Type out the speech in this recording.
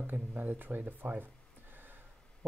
In MetaTrader 5.